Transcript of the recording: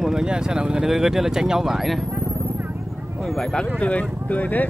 Mọi người nha, xem nào, người gần như là tranh nhau vải này. Ôi, vải bác tươi, tươi thế.